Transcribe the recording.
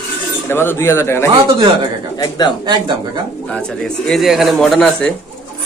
এটা মাত্র 2000 টাকা নাকি? মাত্র 2000 টাকা কাকা। একদম একদম কাকা। আচ্ছা ঠিক আছে। এই যে এখানে মডার্ন আছে।